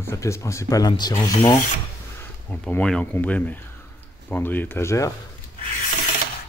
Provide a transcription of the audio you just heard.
La pièce principale, un petit rangement. Bon, pour moi, il est encombré, mais penderie étagère.